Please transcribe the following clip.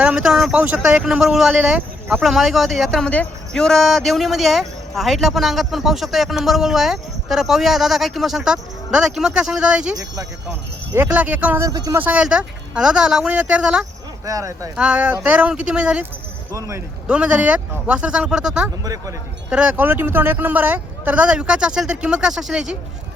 तर मित्रांनो, पाहू शकता, एक नंबर वळू आलेला आहे आपला माळेगाव यात्रामध्ये. प्युअर देवणीमध्ये आहे. हाईटला पण, अंगात पण पाहू शकता, एक नंबर वळू आहे. तर पाहूया दादा काय किंमत सांगतात. दादा, किंमत काय सांगली दादा याची? 1,51,000. 1,51,000 रुपये किंमत सांगायला. तर दादा, लागवणीला तयार झाला? तयार आहे, तयार. तयार होऊन किती महिने झाली? 2 महिने. 2 महिने झालेले आहेत. वासर चांगलं पडतात ना? नंबर एक क्वालिटी. तर क्वालिटी मित्रांनो एक नंबर आहे. तर दादा, विकायचं असेल तर किंमत काय सांगशील याची?